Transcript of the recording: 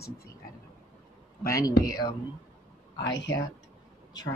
Something, I don't know. But anyway, I had tried.